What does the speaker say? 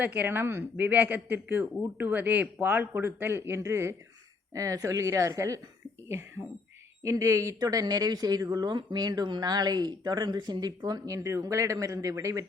கிரணம் விவேகத்திற்கு ஊட்டுவதே பால் கொடுத்தல் என்று சொல்கிறார்கள். இன்று இத்துடன் நிறைவு செய்து கொள்வோம். மீண்டும் நாளை தொடர்ந்து சிந்திப்போம். இன்று உங்களிடமிருந்து விடைபெற்று.